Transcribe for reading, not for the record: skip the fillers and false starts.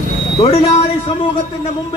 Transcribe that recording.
തൊഴിലാളി സമൂഹത്തിന്റെ മുമ്പിൽ.